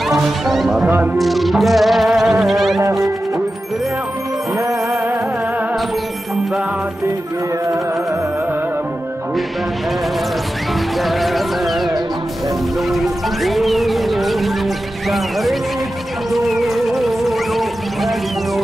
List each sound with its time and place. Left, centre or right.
0.0 s speech: centre
0.8 s speech: right
1.1 s music: centre
4.6 s music: right
10.7 s music: centre